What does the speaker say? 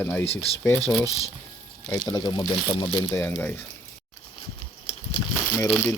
Ay 6 pesos. Ay talagang mabenta mabenta yan, guys. Meron din.